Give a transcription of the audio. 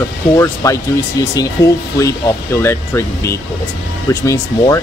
Of course, Baidu is using a full fleet of electric vehicles, which means more